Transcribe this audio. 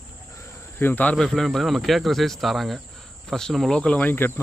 இந்த தார்பாய் ஃபுல்லாமே பார்த்தீங்கன்னா நம்ம கேட்குற சைஸ் தராங்க. ஃபஸ்ட்டு நம்ம லோக்கலில் வாங்கி கட்டணும்.